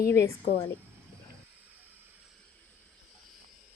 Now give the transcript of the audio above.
నెయ్యి వేసుకోవాలి.